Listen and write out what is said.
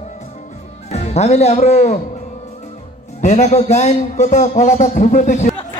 हामीले हाम्रो भेनाको गायनको त कला त थुप्रो देखियो।